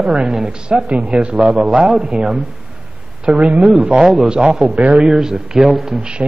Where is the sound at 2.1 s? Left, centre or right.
Right.